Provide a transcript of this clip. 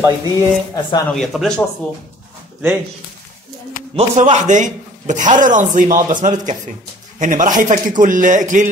البيضيه الثانوية. طب ليش وصلوا؟ ليش؟ نطفة واحدة بتحرر انزيمات بس ما بتكفي، هن ما راح يفككوا الاكليل.